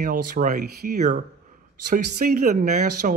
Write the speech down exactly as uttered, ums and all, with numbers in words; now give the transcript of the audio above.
Else right here. So you see the National